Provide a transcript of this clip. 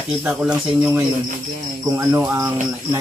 Kita ko lang sa inyo ngayon kung ano ang.